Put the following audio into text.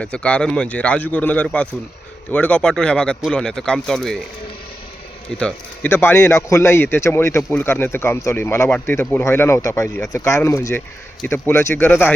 याचं कारण म्हणजे राजगुरुनगरपासून ते वडगाव पाटोळ ह्या भागात पूल होण्याचं काम चालू आहे. इथं इथं पाणी आहे ना खोल नाही आहे, त्याच्यामुळे इथं पूल करण्याचं काम चालू आहे. मला वाटतं इथं पूल व्हायला नव्हता पाहिजे. याचं कारण म्हणजे इथं पुलाची गरज आहे.